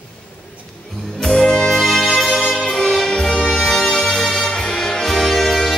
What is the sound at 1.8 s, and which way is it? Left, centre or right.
Music, centre.